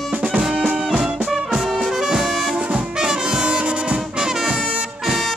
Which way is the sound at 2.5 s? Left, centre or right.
Right.